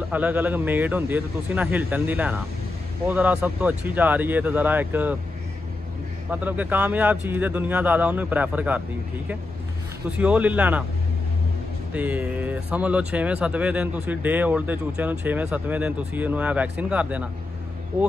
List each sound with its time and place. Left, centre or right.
0.1 s speech: centre
6.3 s speech: centre
10.0 s speech: centre
11.9 s speech: centre